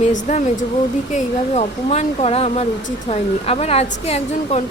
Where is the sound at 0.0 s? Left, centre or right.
Left.